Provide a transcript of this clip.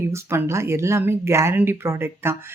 Use பண்ணலாம். எல்லாமே guarantee product தான்.